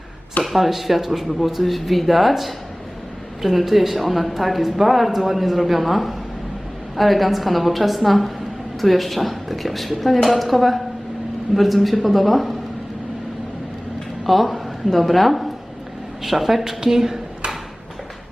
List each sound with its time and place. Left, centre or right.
0.4 s a woman's voice: centre
14.3 s a woman's voice: centre
16.2 s a woman's voice: centre